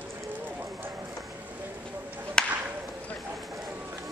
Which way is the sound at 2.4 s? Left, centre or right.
Centre.